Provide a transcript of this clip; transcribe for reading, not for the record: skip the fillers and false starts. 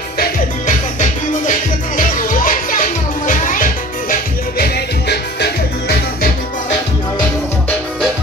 Peguei minha sanfona e manda chega atrasado. Rocha, mamãe. Peguei minha sanfona para minha.